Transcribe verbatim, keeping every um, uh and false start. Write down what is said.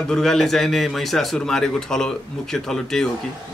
दुर्गाले चाहिँ नि महिषासुर मारेको थलो, मुख्य थलो त्यही हो कि।